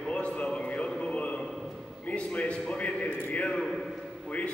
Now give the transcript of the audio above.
Pozdravom i odgovorom mi smo ispovjedili vjeru u.